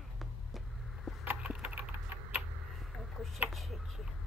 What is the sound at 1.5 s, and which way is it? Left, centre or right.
Typing, centre.